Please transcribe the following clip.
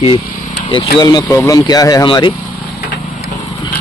कि एक्चुअल में प्रॉब्लम क्या है हमारी।